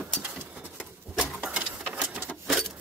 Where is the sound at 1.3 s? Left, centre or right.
Right.